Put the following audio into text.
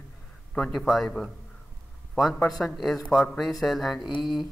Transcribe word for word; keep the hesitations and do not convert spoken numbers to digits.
twenty-five. one percent is for pre-sale and E.